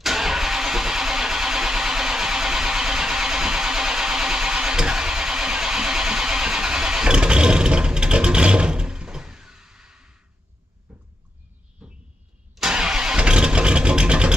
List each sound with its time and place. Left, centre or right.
0.0 s vehicle: centre
10.9 s a sound: right
12.6 s vehicle: centre